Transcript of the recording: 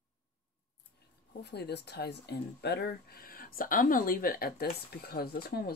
Hopefully this ties in better. So I'm going to leave it at this because this one was